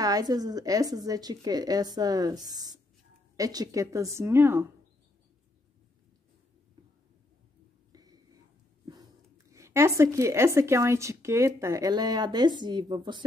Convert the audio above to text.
Essas etiquetazinhas, ó. Essa aqui é uma etiqueta, ela é adesiva. Você